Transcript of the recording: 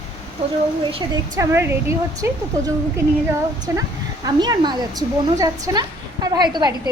তোজবাবু এসে দেখছে আমরা রেডি হচ্ছি, তো তোজবাবুকে নিয়ে যাওয়া হচ্ছে না, আমি আর মা যাচ্ছি, বোনও যাচ্ছে না, আর ভাই তো বাড়িতে।